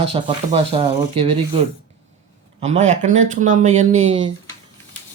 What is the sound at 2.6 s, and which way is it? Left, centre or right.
Speech, right.